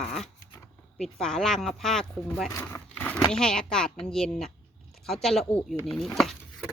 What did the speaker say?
ปิดฝาล่างเอาผ้าคลุมไว้ ไม่ให้อากาศมันเย็นน่ะ เขาจะระอุอยู่ในนี้จ้ะ